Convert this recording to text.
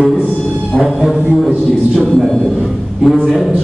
Of FUHD strip method. He has helped